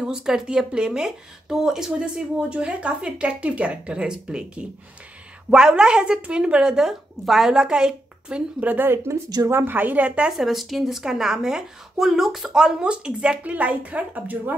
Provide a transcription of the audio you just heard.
Use करती है play में, तो इस वजह से वो जो है काफ़ी अट्रैक्टिव कैरेक्टर है इस प्ले की। Viola has a twin brother. Viola का एक twin brother, it means जुड़वा भाई रहता है, सेबेस्टियन जिसका नाम है, वो looks almost exactly like her. अब जुड़वा